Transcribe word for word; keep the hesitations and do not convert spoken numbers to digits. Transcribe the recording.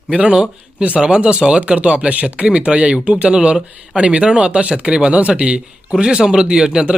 मित्रांनो, मी सर्वांचं स्वागत करतो आपल्या शेतकरी मित्र या यूट्यूब चॅनलवर. आणि मित्रांनो, आता शेतकरी बांधवांसाठी कृषी समृद्धी योजनेअंतर्गत.